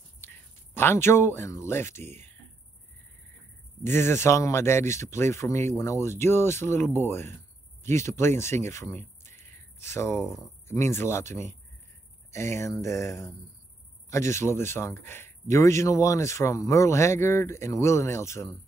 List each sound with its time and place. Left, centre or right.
0.2 s speech: left
3.8 s a man's voice: left